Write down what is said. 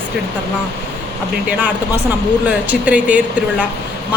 எடுத்துடலாம் அப்படின்ட்டு. ஏன்னா அடுத்த மாதம் நம்ம ஊரில் சித்திரை தேர் திருவிழா.